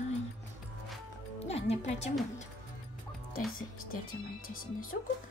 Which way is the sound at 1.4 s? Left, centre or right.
Left.